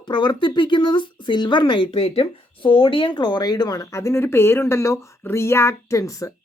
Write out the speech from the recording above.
പ്രവർത്തിപ്പിക്കുന്നത് silver നൈട്രേറ്റും sodium ക്ലോറൈഡുമാണ്. അതിനൊരു പേരുണ്ടല്ലോ, റിയാക്റ്റൻസ്.